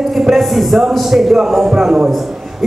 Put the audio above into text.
Que precisamos, estendeu a mão para nós.